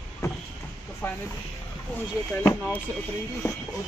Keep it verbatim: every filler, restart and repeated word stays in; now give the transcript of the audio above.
तो फाइनली पहुँच गए, पहले नाव से उतरेंगे। और।